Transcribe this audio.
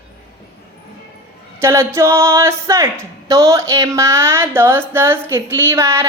ચલો, 64, તો એમાં 10 10 કેટલી વાર?